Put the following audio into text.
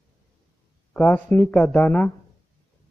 कासनी का दाना।